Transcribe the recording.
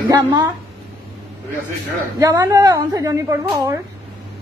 Llama. Llama 911, Johnny, por favor.